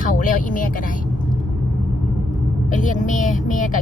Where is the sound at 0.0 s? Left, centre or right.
Left.